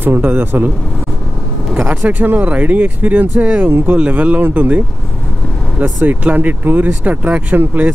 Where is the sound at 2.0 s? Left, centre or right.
Right.